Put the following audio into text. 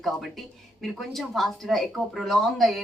కాబట్టి మీరు కొంచెం ఫాస్ట్గా ఎక్కువ ప్రొలాంగ్గా.